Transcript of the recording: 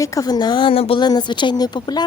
Вона набула надзвичайної популярності.